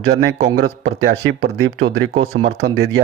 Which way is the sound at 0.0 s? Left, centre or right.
Right.